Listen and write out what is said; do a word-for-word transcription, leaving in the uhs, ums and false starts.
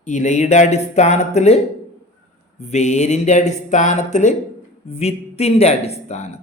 ഇലയുടെ അടിസ്ഥാനത്തിൽ, വേരിന്റെ അടിസ്ഥാനത്തിൽ, വിത്തിന്റെ അടിസ്ഥാനത്തിൽ.